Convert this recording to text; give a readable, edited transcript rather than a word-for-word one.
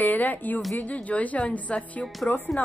E o vídeo de hoje é um desafio pro final.